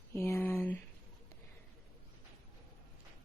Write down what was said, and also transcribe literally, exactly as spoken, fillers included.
Yan.